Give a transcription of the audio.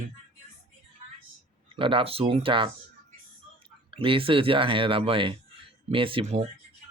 ระดับสูงจาก เลเซอร์ที่อ้ายให้ระดับไว้เมตร 16